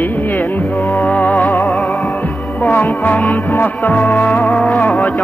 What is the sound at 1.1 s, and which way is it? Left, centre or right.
Music, left.